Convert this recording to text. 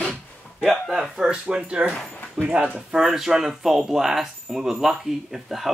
Yep, that first winter, we'd had the furnace running full blast, and we were lucky if the house